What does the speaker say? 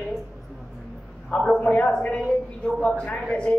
आप लोग प्रयास करेंगे कि जो कक्षाएं जैसे।